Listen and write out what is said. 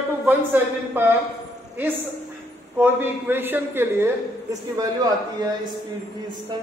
To 1 second पर इस कोई भी इक्वेशन के लिए इसकी वैल्यू आती है स्पीड की।